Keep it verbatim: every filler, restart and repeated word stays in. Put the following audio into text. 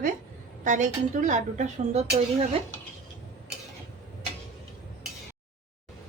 তাহলে কিন্তু লাড্ডুটা সুন্দর তৈরি হবে।